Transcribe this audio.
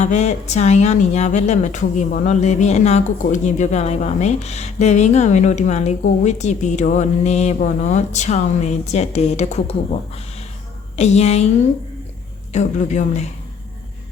ဘက်ဂျိုင်ကနေညာဘက်လက်မထိုးခင်ပေါ့နော်လည်ပင်းအနာကုကိုအရင်ပြောပြလိုက်ပါမယ်။လည်ပင်းကမင်းတို့ဒီမှာလေးကိုဝစ်ကြည့်ပြီးတော့နည်းပေါ့နော်ချောင်းနေကြက်တယ်တခုခုပေါ့အရင်ဟိုဘယ်လိုပြောမလဲ။